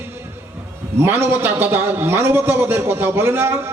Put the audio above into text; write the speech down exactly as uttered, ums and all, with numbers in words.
মানবতা কথা, মানবতাবাদের কথা বলে না।